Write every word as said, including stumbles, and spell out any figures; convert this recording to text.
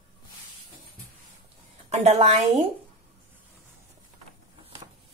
Underline.